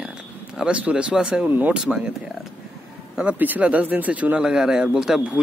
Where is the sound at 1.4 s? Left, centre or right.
Right.